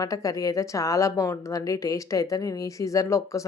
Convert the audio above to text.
Curry అయితే చాలా బాగుంటుందండి టేస్ట్ అయితే. నేను ఈ సీజన్లో ఒక్కసారి.